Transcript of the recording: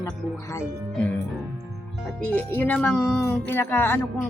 Buhay. Pati yun namang pinaka ano kong.